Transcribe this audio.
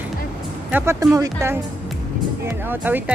Dapat tumawid tayo. Yan, oh, tawid tayo.